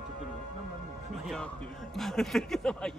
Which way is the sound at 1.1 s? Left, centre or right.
Centre.